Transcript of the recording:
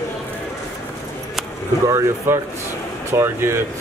Kagari effect, target.